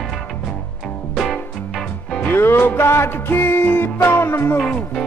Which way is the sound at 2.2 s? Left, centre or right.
Left.